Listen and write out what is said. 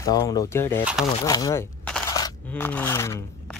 Toàn đồ chơi đẹp không à các bạn ơi.